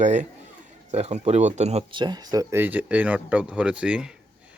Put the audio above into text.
গায়ে। তো এখন পরিবর্তন হচ্ছে। তো এই যে এই নটটাও ধরেছি।